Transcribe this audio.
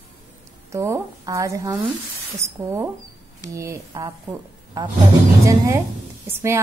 तो आज हम इसको, ये आपका रिवीजन है, इसमें।